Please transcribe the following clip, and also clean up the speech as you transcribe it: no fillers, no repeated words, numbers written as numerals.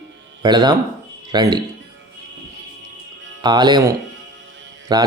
వెళదాం రండి. ఆలయము.